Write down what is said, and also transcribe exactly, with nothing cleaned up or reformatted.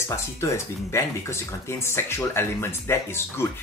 Despacito has been banned because it contains sexual elements. That is good.